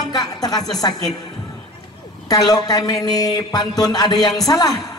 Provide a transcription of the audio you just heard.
Kak terasa sakit. Kalau kami ni pantun ada yang salah.